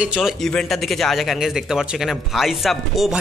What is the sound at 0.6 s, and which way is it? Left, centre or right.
A man's voice, centre.